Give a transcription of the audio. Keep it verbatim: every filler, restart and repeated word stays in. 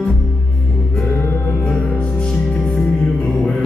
Well, there so she can feel the way.